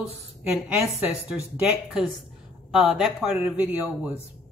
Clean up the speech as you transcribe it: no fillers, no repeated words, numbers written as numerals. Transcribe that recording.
And ancestors deck, because that part of the video was